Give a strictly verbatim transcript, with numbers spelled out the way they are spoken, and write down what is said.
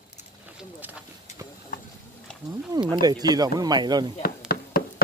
อืมมันได้ที่แล้วมันใหม่แล้วนี่